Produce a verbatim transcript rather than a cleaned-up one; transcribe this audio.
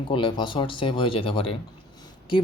করলে password save হয়ে যেতে পারে। কি।